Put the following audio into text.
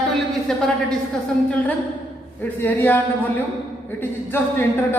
That will be separate discussion, children. Its area and volume. It is just introduction.